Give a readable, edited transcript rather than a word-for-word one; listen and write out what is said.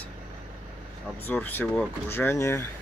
Обзор всего окружения.